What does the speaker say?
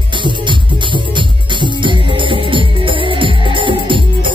(no speech)